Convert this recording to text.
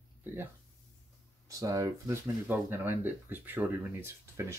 But yeah. So for this mini vlog, we're going to end it because purely we need to finish.